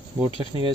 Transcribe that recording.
Boat रखने का।